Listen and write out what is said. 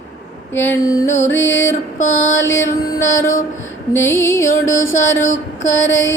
எண்ணுரீர்பாலிர்னரு நெய்யொடு சருக்கரை.